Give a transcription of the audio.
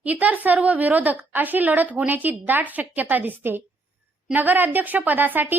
इतर सर्व विरोधक अशी लढत होण्याची दाट शक्यता दिसते. नगराध्यक्ष पदासाठी.